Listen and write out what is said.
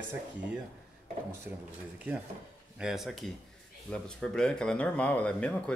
Essa aqui, ó. Tô mostrando pra vocês aqui, ó. É essa aqui. Lâmpada super branca, ela é normal, ela é a mesma coisa.